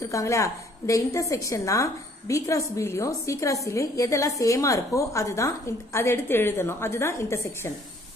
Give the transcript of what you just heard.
இருக்காங்களா, இந்த இன்டர்செக்ஷன்னா B cross பிலையும் C cross சிலையும் எதெல்லாம் சேமா இருக்கோ அதுதான், அதை எடுத்து எழுதணும், அதுதான் இன்டர்செக்ஷன்.